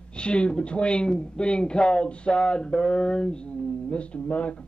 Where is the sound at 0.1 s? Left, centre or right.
Left.